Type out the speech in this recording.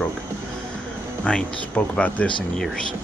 I ain't spoke about this in years.